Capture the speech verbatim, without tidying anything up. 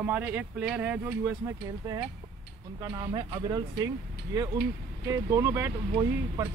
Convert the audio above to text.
हमारे एक प्लेयर है जो यूएस में खेलते हैं, उनका नाम है अविरल सिंह। ये उनके दोनों बैट वही।